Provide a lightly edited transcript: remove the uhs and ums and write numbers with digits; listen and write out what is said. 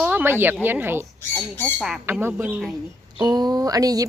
มาเหยียบเฮียนให้ อันนี้เขาฝาก เอามาเบิ่ง ให้นี่ โอ้ อันนี้หยิบ